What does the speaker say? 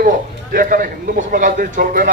যে এখানে হিন্দু মুসলমান রাজনীতি চলবে না।